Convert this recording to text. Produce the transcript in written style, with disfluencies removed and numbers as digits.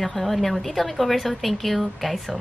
Ako ng detail makeover. So, thank you guys so